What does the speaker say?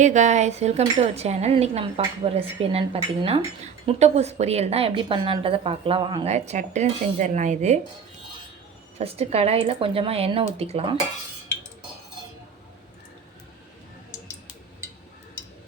Hey guys, welcome to our channel. இன்றைக்கி நம்ம பார்க்க போகிற ரெசிபி என்னென்னு பார்த்தீங்கன்னா முட்டைக்கோஸ் பொரியல் தான். எப்படி பண்ணலான்றதை பார்க்கலாம் வாங்க. சட்டுன்னு செஞ்சிடலாம். இது ஃபஸ்ட்டு கடாயில் கொஞ்சமாக எண்ணெய் ஊற்றிக்கலாம்.